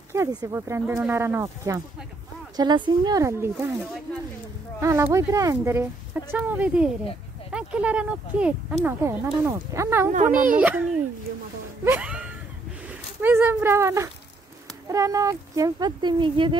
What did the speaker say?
Chiedi se vuoi prendere una ranocchia. C'è la signora lì, dai. Ah, la vuoi prendere? Facciamo vedere. Anche la ranocchietta. Ah no, che è una ranocchia. Ah no, un coniglio. Un coniglio, madonna. Mi sembrava una ranocchia, infatti mi chiedevo.